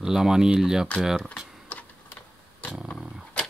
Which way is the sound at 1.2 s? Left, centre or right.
Left.